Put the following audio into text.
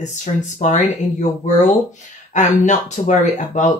Is transpiring in your world. Not to worry about.